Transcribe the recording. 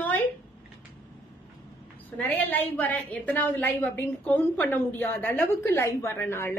All. நிறைய live வரேன், எத்தனாவது லைவ் அப்படின்னு கவுண்ட் பண்ண முடியாத அளவுக்கு லைவ் வரனால.